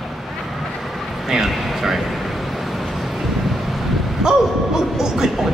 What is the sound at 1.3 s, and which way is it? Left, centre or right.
Speech, centre.